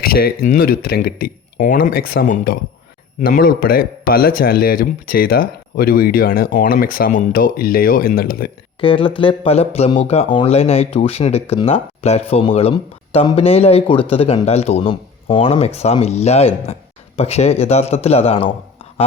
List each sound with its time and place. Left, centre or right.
0.0 s speech: left
8.8 s speech: left